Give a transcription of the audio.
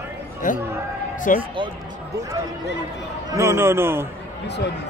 Eh? Sorry? No. This one is.